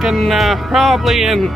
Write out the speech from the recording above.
And probably in